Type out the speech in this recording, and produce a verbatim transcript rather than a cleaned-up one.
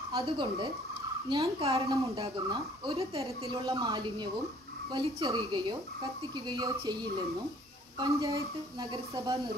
അതുകൊണ്ട് ഞാൻ കാരണമുണ്ടാകുന്ന ഒരു തരത്തിലുള്ള മാലിന്യവും വലിച്ചെറിയുകയോ കത്തിക്കുകയോ ചെയ്യില്ലെന്നും പഞ്ചായത്ത് നഗരസഭ.